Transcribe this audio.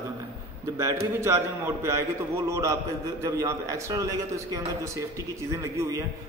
होना है। जब बैटरी भी चार्जिंग मोड पे आएगी तो वो लोड आपका जब यहाँ पे एक्स्ट्रा डलेगा तो इसके अंदर जो सेफ्टी की चीज़ें लगी हुई हैं।